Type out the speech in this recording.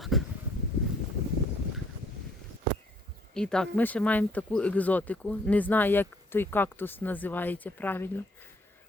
І так, ми ще маємо таку екзотику. Не знаю, як той кактус називається правильно.